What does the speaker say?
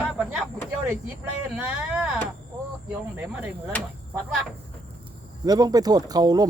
บัดยามกูเกี่ยวได้ 10 ไร่นะ โอ้ เกี่ยวได้มาได้มื้อละหน่อย ปัดว่า แล้วเบิ่งไปโทษเขาล่ม